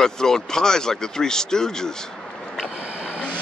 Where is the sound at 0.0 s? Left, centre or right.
Centre.